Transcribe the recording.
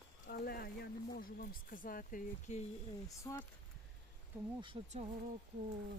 Але я не можу вам сказати, який сорт, тому що цього року.